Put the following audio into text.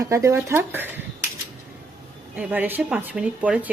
ঢাকা দেওয়া থাক। এবার এসে 5 মিনিট পরে।